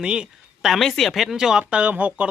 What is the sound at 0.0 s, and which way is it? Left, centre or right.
Speech, centre.